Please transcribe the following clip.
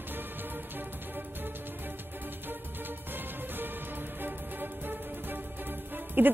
இது.